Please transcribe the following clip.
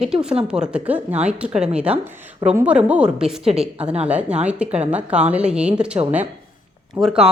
Negatives எல்லாம் போகிறதுக்கு ஞாயிற்றுக்கிழமை தான் ரொம்ப ரொம்ப ஒரு பெஸ்ட் டே. அதனால் ஞாயிற்றுக்கிழமை காலையில் ஏந்திரிச்ச உடனே ஒரு